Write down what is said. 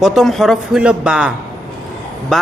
প্রথম হরফ হইল বা। বা।